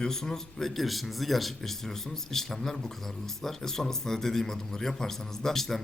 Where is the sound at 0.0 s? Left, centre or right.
Centre.